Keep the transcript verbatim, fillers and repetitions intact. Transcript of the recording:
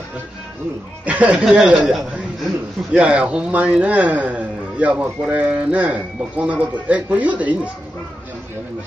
いやいやいや。いやいや、ほんまにね。いや、まあこれね、まあ、こんなこと、え、これ言うていいんですかね、これ。いや、もうやめま。